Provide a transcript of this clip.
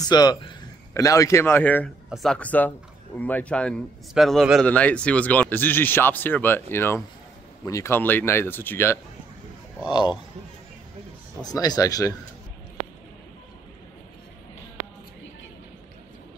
So, and now we came out here, Asakusa. We might try and spend a little bit of the night, see what's going on. There's usually shops here, but you know, when you come late night, that's what you get. Wow, that's nice actually.